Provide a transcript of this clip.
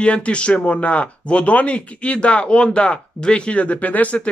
Orijentišemo na vodonik i da onda 2050.